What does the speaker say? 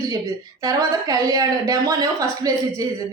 చెప్పింది. తర్వాత Kalyan డెమోనేమో first place ఇచ్చేసింది.